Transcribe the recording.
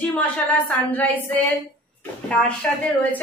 মশলা সানরাইজের, তার সাথে রয়েছে।